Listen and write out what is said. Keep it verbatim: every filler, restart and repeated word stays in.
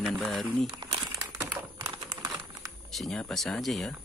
Mainan baru nih. Isinya apa saja ya?